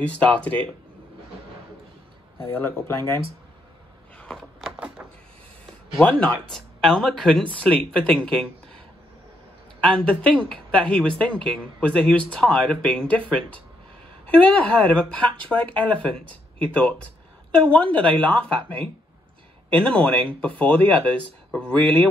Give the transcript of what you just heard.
Who started it? There we are, look, all playing games. One night, Elmer couldn't sleep for thinking. And the think that he was thinking was that he was tired of being different. Who ever heard of a patchwork elephant? He thought. No wonder they laugh at me. In the morning, before the others were really